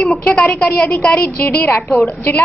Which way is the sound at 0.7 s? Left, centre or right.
Left.